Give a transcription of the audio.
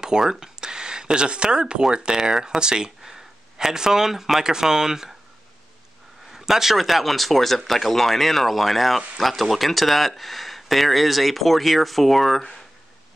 Port. There's a third port there. Let's see. Headphone, microphone. Not sure what that one's for. Is it like a line in or a line out? I'll have to look into that. There is a port here for